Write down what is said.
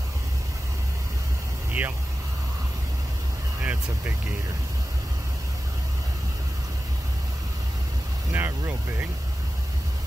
Yep. That's a big gator. Not real big.